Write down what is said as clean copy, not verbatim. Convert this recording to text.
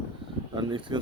আর next.